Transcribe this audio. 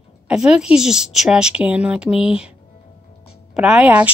I feel like he's just a trash can like me. But I